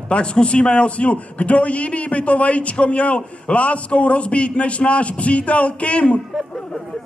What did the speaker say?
Tak zkusíme jeho sílu. Kdo jiný by to vajíčko měl láskou rozbít, než náš přítel Kim?